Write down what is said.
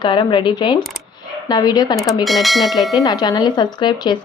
కారం ready friends. నా video కనుక మీకు నచ్చినట్లయితే నా ఛానల్ని సబ్స్క్రైబ్ చేసుకో.